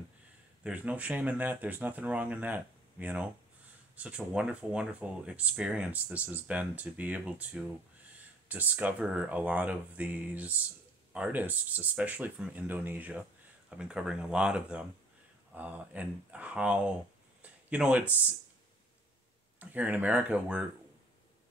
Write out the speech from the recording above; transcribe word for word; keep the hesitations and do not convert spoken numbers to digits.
There's no shame in that. There's nothing wrong in that, you know. Such a wonderful, wonderful experience this has been to be able to discover a lot of these artists, especially from Indonesia. I've been covering a lot of them, uh, and how, you know, it's here in America where.